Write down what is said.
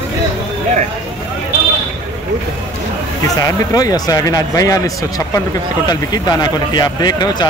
किसान मित्रों, यह सोयाबीन आज 4256 रुपये प्रति क्विंटल बिकी। दाना क्वालिटी आप देख रहे हो।